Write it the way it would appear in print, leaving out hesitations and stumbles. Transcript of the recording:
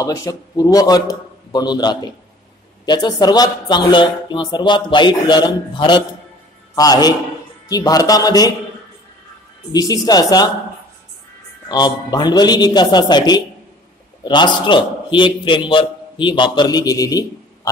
आवश्यक पूर्व अट बनून राहते. त्याचं सर्वात चांगलं किंवा सर्वात वाईट उदाहरण भारत हा आहे की भारतामध्ये विशिष्ट असा भांडवली विकासासाठी राष्ट्र ही एक फ्रेमवर्क ही वापरली गेलेली.